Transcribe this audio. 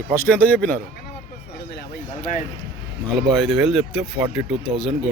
First ఎంత చెప్పినారు? 45,000 చెప్తే 42,000.